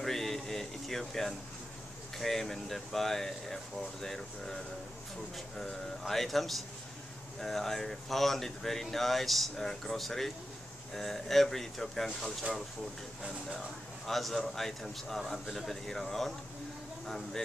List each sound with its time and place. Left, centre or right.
0.0 s a sound: centre
2.1 s speech: centre
5.6 s speech: centre
14.0 s speech: centre